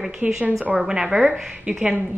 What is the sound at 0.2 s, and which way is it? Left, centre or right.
Speech, right.